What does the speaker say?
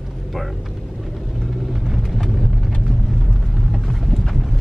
But.